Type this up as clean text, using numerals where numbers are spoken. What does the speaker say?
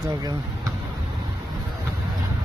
Okay.